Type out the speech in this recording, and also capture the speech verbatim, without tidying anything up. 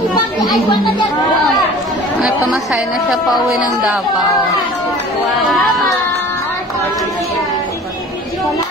May pamasahe na siya pauwi ng Davao.